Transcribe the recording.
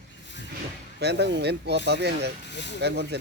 แฟนทั้งเห็นปลาเวียงเลย แฟนบนเส้น